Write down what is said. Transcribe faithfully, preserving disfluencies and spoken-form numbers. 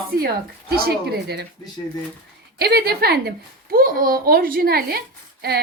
Yok. Teşekkür ederim. Bir şey değil. Evet efendim. Bu o, orijinali.